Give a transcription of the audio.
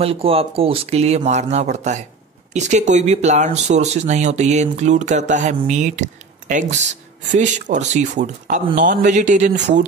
को आपको उसके लिए मारना पड़ता है। इसके कोई भी प्लांट सोर्सेज नहीं होते। ये इंक्लूड करता है meet, eggs, fish और सी फूड। अब non vegetarian food.